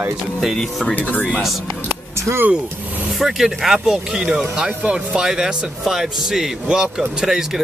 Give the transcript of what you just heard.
And 83 degrees. Two freaking Apple keynote, iPhone 5S and 5C. Welcome. Today's gonna